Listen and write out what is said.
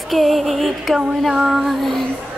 Escape going on.